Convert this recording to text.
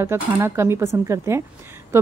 का खाना कम ही पसंद करते हैं। तो।